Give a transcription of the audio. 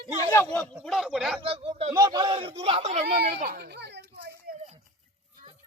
நீ எங்க விடாத போறியா? இன்னொரு பழம் இருக்கிறதுக்குள்ள ஆம்பளை இன்னொன்னு எடுப்பான்.